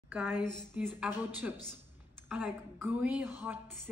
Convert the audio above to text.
Guys, these avo chips are like gooey, hot,